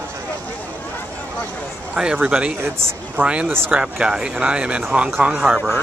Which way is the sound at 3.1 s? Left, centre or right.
Right.